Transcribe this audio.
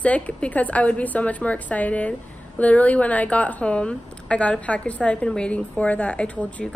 Sick, because I would be so much more excited. Literally, when I got home, I got a package that I've been waiting for that I told you